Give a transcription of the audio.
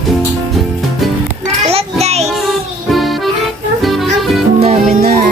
Look, guys. Ang dami na.